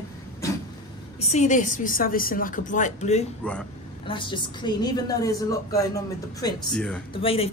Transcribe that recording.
You see this, we used to have this in like a bright blue. Right. And that's just clean, even though there's a lot going on with the prints. Yeah. The way they've